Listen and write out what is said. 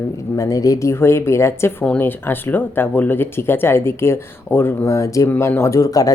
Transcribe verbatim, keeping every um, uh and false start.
মানে রেডি হয়ে বেরাচ্ছে, ফোন আসলো, তা বললো যে ঠিক আছে। আর এদিকে ওর জেম্মা নজর কাড়া।